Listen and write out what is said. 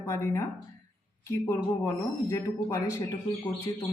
পারি না, কি করব বলো? যেটুকু পারি সেটুকুই করছি।